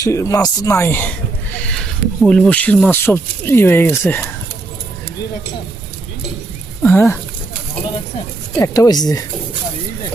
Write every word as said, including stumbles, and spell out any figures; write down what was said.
মাছ নাই, উলবসির মাছ সব ই হয়ে গেছে। হ্যাঁ, একটা পাইছি।